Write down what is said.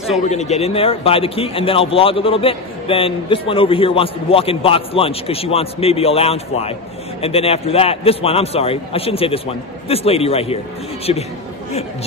So we're gonna get in there, buy the key, and then I'll vlog a little bit. Then this one over here wants to walk in BoxLunch because she wants maybe a Loungefly. And then after that, this one, I'm sorry, I shouldn't say this one. This lady right here should be.